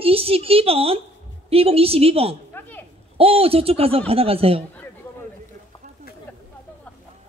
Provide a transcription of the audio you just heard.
22번, 1022번. 오, 저쪽 가서 받아가세요.